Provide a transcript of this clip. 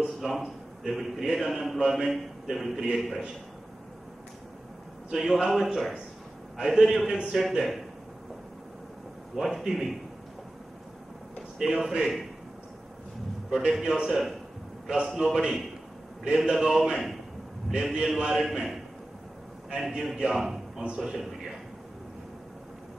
Slums, they will create unemployment, they will create pressure. So you have a choice. Either you can sit there, watch TV, stay afraid, protect yourself, trust nobody, blame the government, blame the environment, and give gyan on social media.